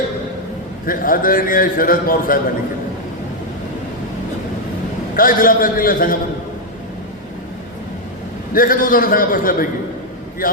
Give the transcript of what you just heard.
ते आदरणीय शरद पवार साहेबांनी केलं. काय दिलं आपल्या जिल्ह्यात सांगा बरं. एकच उदाहरण सांगा बसल्यापैकी की.